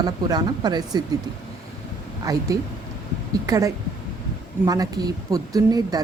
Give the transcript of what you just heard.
పురాణ ప్రసిద్ధి. అయితే ఇక్కడ మనకి పొద్దున్నే.